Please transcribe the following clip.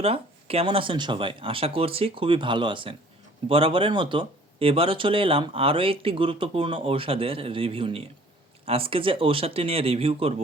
কেমন আছেন সবাই? আশা করছি খুবই ভালো আছেন। বরাবরের মতো এবারও চলে এলাম আরও একটি গুরুত্বপূর্ণ ঔষধের রিভিউ নিয়ে। আজকে যে ঔষধটি নিয়ে রিভিউ করব।